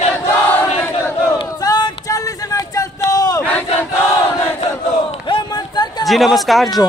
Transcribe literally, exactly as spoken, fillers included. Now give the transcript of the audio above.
जी नमस्कार, जो।